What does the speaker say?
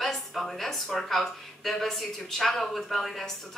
Best belly dance workout, the best YouTube channel with belly dance tutorials.